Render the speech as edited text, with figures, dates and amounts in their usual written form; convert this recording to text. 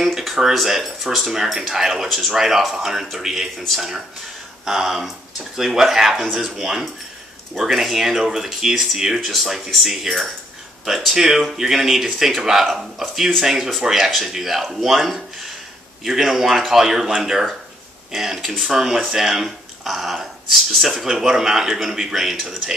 Occurs at First American Title, which is right off 138th and Center. Typically what happens is, one, we're going to hand over the keys to you, just like you see here. But two, you're going to need to think about a few things before you actually do that. One, you're going to want to call your lender and confirm with them specifically what amount you're going to be bringing to the table.